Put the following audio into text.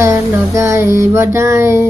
लगाए बडाए।